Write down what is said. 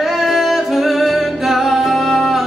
Forever God.